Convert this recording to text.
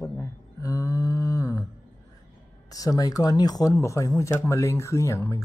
เปิ้นว่า สมัยก่อนนี่คนบ่ค่อยฮู้จักมะเร็งคือหยังแม่น